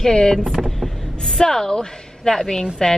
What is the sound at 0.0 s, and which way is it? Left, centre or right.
Speech, left.